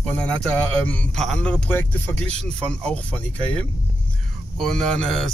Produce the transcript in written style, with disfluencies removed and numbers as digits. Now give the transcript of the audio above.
Und dann hat er ein paar andere Projekte verglichen, auch von IKE. Und dann